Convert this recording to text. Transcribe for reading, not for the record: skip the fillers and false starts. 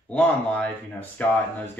Lawn Life, you know, Scott and those